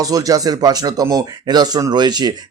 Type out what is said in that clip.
ফসল চাষের প্রাচীনতম নিদর্শন রয়েছে।